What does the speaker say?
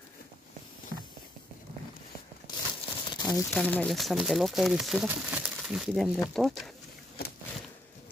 Aici nu mai lăsăm deloc aerisire. Închidem de tot.